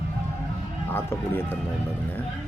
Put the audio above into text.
ஆற்றக்கூடிய தன்மை உள்ளதுங்க.